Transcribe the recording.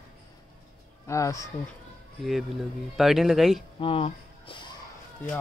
ऐसे। ये भी लगी, पाइडें लगाई? हाँ।